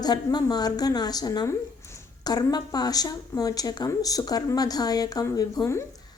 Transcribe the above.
మార్గనాశనం కర్మపాశమోచకం సుకర్మదాయకం విభుం.